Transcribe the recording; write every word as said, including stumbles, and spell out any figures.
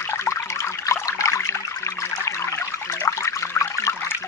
Report reports and Convince Nova Dana.